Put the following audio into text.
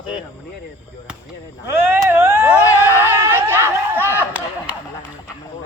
မနေ့ကတည်းကပြောတာ မနေ့ကတည်းကလာ။